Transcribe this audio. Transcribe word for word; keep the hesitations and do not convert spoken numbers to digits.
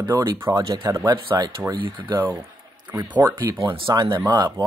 Accountability Project had a website to where you could go report people and sign them up. Well,